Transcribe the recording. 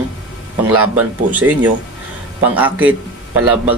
Panglaban po sa inyo, pang-akit, palabag.